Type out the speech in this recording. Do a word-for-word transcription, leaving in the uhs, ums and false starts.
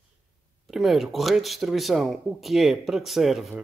Primeiro, correia de distribuição, o que é, para que serve?